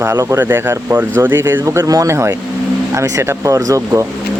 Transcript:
ভালো করে দেখার পর যদি ফেসবুকের মনে হয় আমি সেট আপ পাওয়ার যোগ্য,